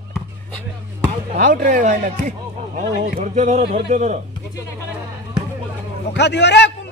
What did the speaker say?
Out ରେ ଭାଇ ନାଚି। ହଉ ହଉ, ଧୈର୍ଯ୍ୟ ଧର, ଧୈର୍ଯ୍ୟ ଧର। ଅଖା ଦିଅ ରେ।